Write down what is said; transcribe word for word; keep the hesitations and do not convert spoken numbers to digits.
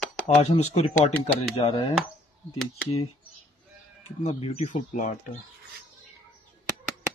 आज हम इसको रिपोर्टिंग करने जा रहे हैं। देखिए कितना ब्यूटीफुल प्लांट है।